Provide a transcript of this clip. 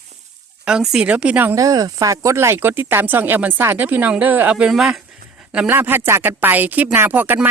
เอาสิเด้อพี่น้องเด้อฝากกดไลค์กดติดตามช่องแอลมันซ่าเด้อพี่น้องเด้อเอาเป็นว่า ลำลาพาจากกันไปคลิปหน้าพอกันใหม่